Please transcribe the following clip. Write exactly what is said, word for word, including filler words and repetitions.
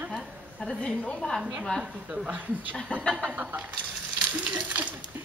Hä? Hat er sich einen Umhang gemacht?